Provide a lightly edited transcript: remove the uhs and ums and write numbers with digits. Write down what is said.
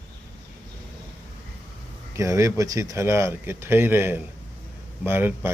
કે હવે પછી થનાર કે થઈ રહેલ ભારત.